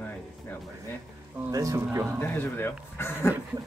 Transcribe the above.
ないですね、あんまりね。大丈夫今日。大丈夫だよ。